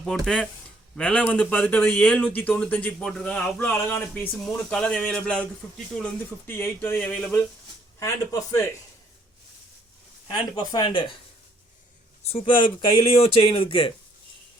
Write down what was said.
போட்டு விலை வந்து பார்த்துட்டு 795க்கு போட்டிருக்காங்க. அவ்வளோ அழகான பீஸ். மூணு கலர் அவைலபிளாக இருக்குது. 52லேருந்து 58 வரை available. Hand puff, hand puff hand சூப்பராக இருக்குது. கையிலையும் செயின் இருக்குது.